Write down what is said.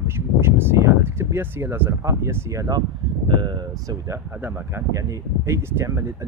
مش من السياله، تكتب يا سياله زرقاء يا سياله سوداء. هذا ما كان، يعني اي استعمال.